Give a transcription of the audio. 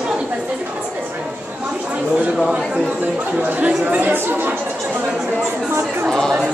Nobody want to say thank you.